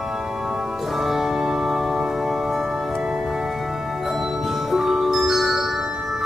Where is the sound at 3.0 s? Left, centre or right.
Centre.